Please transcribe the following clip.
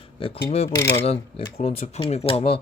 구매해 볼 만한 그런 제품이고, 아마.